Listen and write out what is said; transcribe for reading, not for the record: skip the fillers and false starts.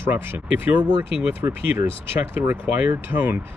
Disruption. If you're working with repeaters, check the required tone.